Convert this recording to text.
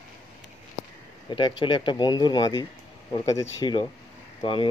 এটা অ্যাকচুয়ালি একটা বন্ধুর মাদি, ওর কাছে ছিল, তো আমি।